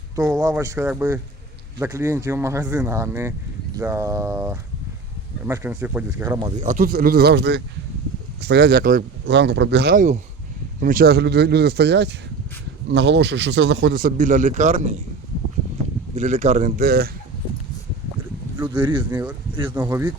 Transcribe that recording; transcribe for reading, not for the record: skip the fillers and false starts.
То лавочка якби для клієнтів магазину, а не для мешканців Подільської громади. А тут люди завжди стоять, я коли зранку пробігаю, помічаю, що люди стоять, наголошую, що це знаходиться біля лікарні, де люди різного віку.